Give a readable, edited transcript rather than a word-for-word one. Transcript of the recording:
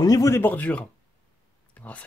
Au niveau des bordures,